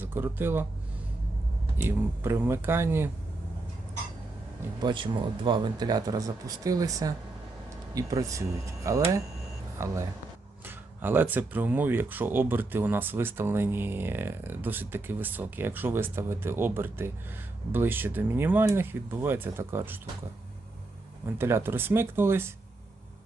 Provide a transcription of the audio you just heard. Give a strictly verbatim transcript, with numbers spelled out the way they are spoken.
Закоротило. І при вмиканні, як бачимо, от два вентилятора запустилися і працюють. Але, але, але це при умові, якщо оберти у нас виставлені досить таки високі. Якщо виставити оберти ближче до мінімальних, відбувається така от штука. Вентилятори смикнулись.